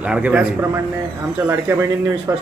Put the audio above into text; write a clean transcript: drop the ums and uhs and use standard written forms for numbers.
त्याचप्रमाणे आमच्या लाडक्या बहिणींनी विश्वास.